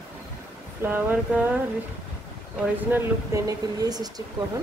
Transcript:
Flower का original look देने के लिए इस स्टिक को हम।